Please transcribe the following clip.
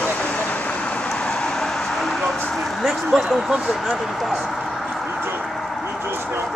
The next bus don't come till 9:35.